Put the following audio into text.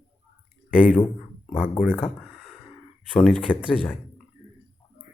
এইরূপ ভাগ্যরেখা শনির ক্ষেত্রে যায়।